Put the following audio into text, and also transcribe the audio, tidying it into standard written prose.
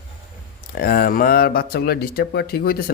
মার বাচ্চাগুলো ডিস্টার্ব করা ঠিক হইতেছে।